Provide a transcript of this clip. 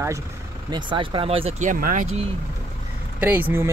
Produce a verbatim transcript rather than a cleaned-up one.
Mensagem pra nós aqui é mais de três mil.